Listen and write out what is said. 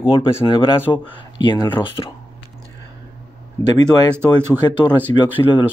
Golpes en el brazo y en el rostro. Debido a esto, el sujeto recibió auxilio de los